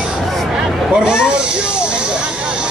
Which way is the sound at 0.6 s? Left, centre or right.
Right.